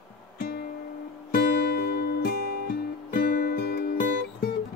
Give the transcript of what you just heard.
(no speech)